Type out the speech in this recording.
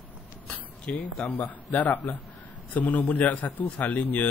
Okey, tambah, darab lah. Semua nombor ni darab 1, salin je.